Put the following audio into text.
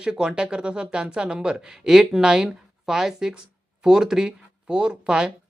Contact करत असाल, त्यांचा नंबर 89564345.